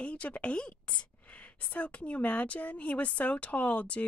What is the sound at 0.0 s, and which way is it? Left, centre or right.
Speech, left.